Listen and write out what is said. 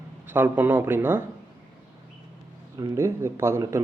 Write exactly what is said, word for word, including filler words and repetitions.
Solve பண்ணோம் அப்படின்னா ரெண்டு, இது பதினெட்டு.